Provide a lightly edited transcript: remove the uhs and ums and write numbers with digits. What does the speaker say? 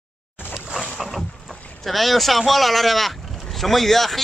这边又上货了，老铁们，什么鱼？黑。